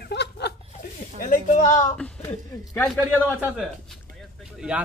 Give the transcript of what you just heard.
ए लइकवा कैच करिए तो अच्छा से। यार।